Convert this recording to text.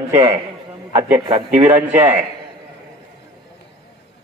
आहे, आद्य क्रांतीवीरांचे आहे.